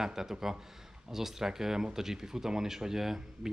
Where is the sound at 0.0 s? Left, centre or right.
Centre.